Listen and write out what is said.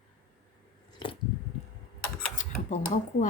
ผงข้าวคั่ว